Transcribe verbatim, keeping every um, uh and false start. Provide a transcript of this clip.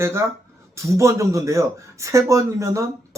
두 번 정도인데요. 세 번이면은.